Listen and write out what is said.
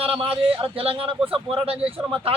మాది. అరే తెలంగాణ కోసం పోరాటం చేసిన మా.